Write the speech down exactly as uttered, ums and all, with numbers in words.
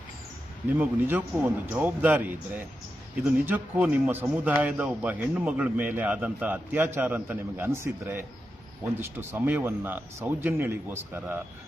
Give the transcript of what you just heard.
ನಿಮಗೂ ನಿಜಕ್ಕೂ ಒಂದು ಜವಾಬ್ದಾರಿ ಇದ್ದರೆ, ಇದು ನಿಜಕ್ಕೂ ನಿಮ್ಮ ಸಮುದಾಯದ ಒಬ್ಬ ಹೆಣ್ಣು ಮಗಳ ಮೇಲೆ ಆದಂಥ ಅತ್ಯಾಚಾರ ಅಂತ ನಿಮಗೆ ಅನಿಸಿದರೆ, ಒಂದಿಷ್ಟು ಸಮಯವನ್ನು ಸೌಜನ್ಯಳಿಗೋಸ್ಕರ.